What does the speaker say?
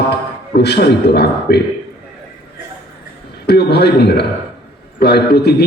প্রসারিত রাখবে। প্রিয় ভাই বোনেরা, প্রায় প্রতিদিন।